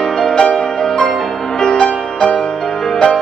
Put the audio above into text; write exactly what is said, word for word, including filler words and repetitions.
(no speech)